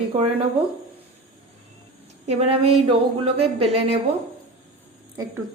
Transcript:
করে নেব। এবার আমি এই ডোগুলোকে বেলে নেব। একটু।